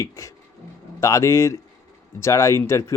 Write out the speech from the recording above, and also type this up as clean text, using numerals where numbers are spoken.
তাদের যারা ইন্টারভিউ।